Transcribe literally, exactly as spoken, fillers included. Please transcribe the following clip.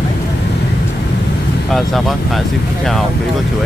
À, dạ vâng, à, xin kính chào quý cô chú.